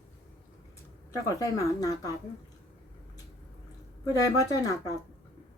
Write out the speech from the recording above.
เจ้าก็ใส่มาหน้ากาก ผู้ใดบ่ใส่หน้ากาก